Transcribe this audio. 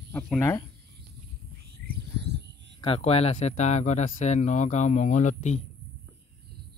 আপোনাৰ কাকয়াল আছে, তাৰ আগত আছে নগাঁও মঙলতি।